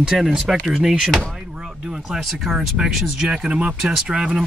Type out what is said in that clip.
10 inspectors nationwide. We're out doing classic car inspections, jacking them up, test driving them.